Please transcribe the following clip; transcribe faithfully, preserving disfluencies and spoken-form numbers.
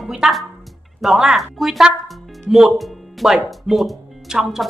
Quy tắc, đó là quy tắc một bảy một trong chăm.